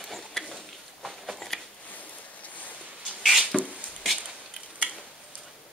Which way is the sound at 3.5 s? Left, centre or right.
Centre.